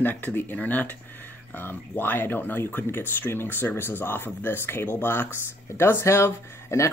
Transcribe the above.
Connect to the internet. Why, I don't know. You couldn't get streaming services off of this cable box. It does have an